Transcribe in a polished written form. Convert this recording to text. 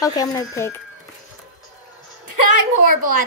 Okay, I'm gonna pick. I'm horrible at